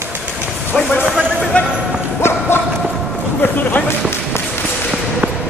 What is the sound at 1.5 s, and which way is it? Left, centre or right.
Clip-clop, left.